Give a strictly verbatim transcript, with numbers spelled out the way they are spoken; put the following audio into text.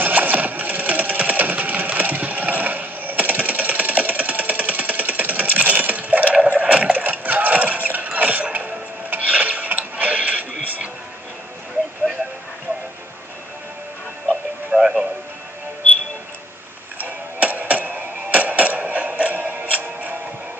Fucking try hard.